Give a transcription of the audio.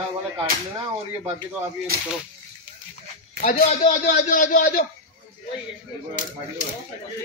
वाला काट लेना और ये बाकी तो आप ये करो। आ जाओ आ जाओ आ जाओ आ जाओ आ जाओ आ जाओ।